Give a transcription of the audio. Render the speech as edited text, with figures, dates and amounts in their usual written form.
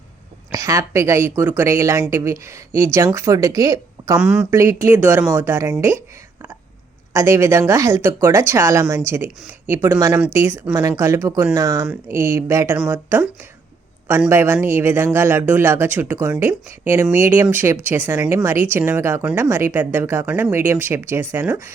హ్యాపీగా ఈ కురుకురే ఇలాంటివి ఈ జంక్ ఫుడ్కి కంప్లీట్లీ దూరం అవుతారండి. అదేవిధంగా హెల్త్కి కూడా చాలా మంచిది. ఇప్పుడు మనం కలుపుకున్న ఈ బ్యాటర్ మొత్తం 1 by 1 ఈ విధంగా లడ్డూలాగా చుట్టుకోండి. నేను మీడియం షేప్ చేశానండి, మరీ చిన్నవి కాకుండా మరీ పెద్దవి కాకుండా మీడియం షేప్ చేశాను.